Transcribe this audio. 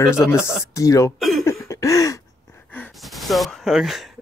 There's a mosquito. So,